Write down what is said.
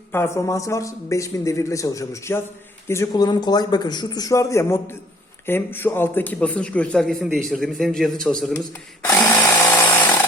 Performansı var. 5000 devirle çalışıyormuş cihaz. Gece kullanımı kolay. Bakın şu tuş vardı ya, mod, hem şu alttaki basınç göstergesini değiştirdiğimiz hem cihazı çalıştırdığımız.